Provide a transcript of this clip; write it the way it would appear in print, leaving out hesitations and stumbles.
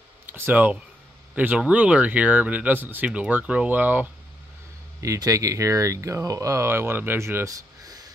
So there's a ruler here, but it doesn't seem to work real well. You take it here and go, oh, I want to measure this.